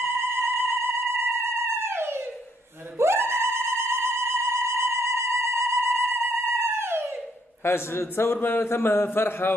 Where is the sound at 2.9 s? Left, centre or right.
Right.